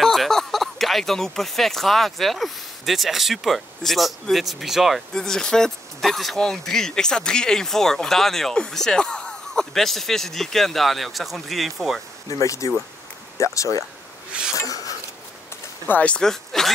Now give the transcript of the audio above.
Hè? Kijk dan hoe perfect gehaakt, hè? Dit is echt super. Dit is bizar. Dit is echt vet. Dit is gewoon 3. Ik sta 3-1 voor op Daniel. Besef. De beste vissen die ik ken, Daniel. Ik sta gewoon 3-1 voor. Nu een beetje duwen. Ja, zo ja. Nou, hij is terug.